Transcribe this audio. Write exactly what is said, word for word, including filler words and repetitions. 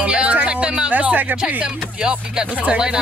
Yeah, check them out. Let's take a peek. Check them. Yup, you got to turn the light on.